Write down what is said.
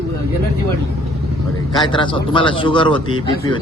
Energy वाढली. अरे, काय त्रास होता तुम्हाला? शुगर होती, बीपी होती?